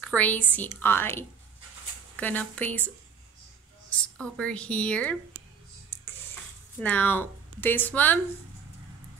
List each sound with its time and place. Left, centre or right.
0.0 s speech: centre
4.0 s speech: centre
6.8 s speech: centre